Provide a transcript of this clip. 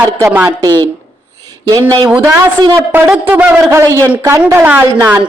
பார்க்க மாட்டேன். என்னை உதாசீனப்படுத்துபவர்களை என் கண்களால் நான்